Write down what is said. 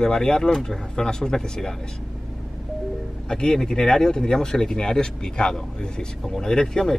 Variarlo en relación a sus necesidades. Aquí en itinerario tendríamos el itinerario explicado, es decir, si pongo una dirección me